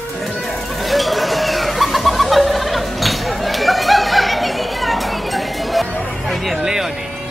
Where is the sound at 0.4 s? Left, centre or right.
Centre.